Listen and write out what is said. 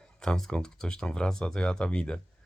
Tam skąd ktoś tam wraca, to ja tam idę.